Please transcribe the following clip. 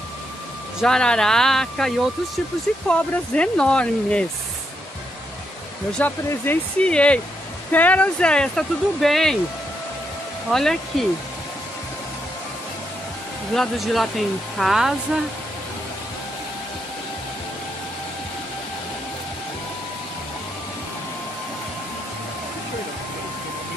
Jararaca e outros tipos de cobras enormes. Eu já presenciei. Pera, Zé, está tudo bem. Olha aqui. Do lado de lá tem casa.